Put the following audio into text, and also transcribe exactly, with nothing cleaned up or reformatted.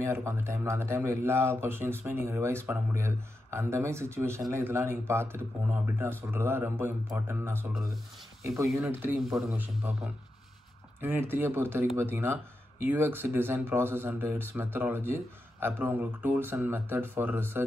இருக்கும் அந்த டைமில். அந்த டைமில் எல்லா கொஷின்ஸுமே நீங்கள் ரிவைஸ் பண்ண முடியாது. அந்த மாதிரி சுச்சுவேஷனில் இதெல்லாம் நீங்கள் பார்த்துட்டு போகணும் அப்படின்னு நான் சொல்கிறதா ரொம்ப இம்பார்ட்டன்ட் நான் சொல்கிறது. இப்போ unit three important question பார்ப்போம். யூனிட் த்ரீயை பொறுத்த வரைக்கும் பார்த்தீங்கன்னா U X design process and its methodology, அப்புறம் உங்களுக்கு tools and method for research.